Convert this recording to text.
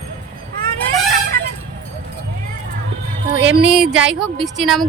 তো এমনি যাই হোক, বৃষ্টি নামুক।